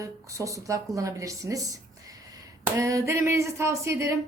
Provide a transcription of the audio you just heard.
Sosluklar kullanabilirsiniz. Denemenizi tavsiye ederim.